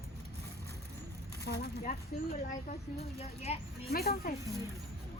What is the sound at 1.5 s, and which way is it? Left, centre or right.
Speech, left.